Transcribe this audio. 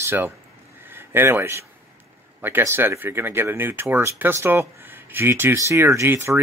So, anyways, like I said, if you're going to get a new Taurus pistol, G2C or G3,